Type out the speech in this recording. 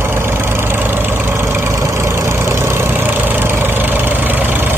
(no speech)